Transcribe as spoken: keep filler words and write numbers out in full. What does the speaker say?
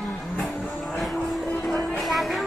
Sabi.